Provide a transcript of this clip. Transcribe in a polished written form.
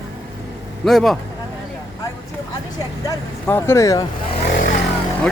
넣어봐. 아이고, 지금 아저씨가 기다리고 있어. 아, 그래요.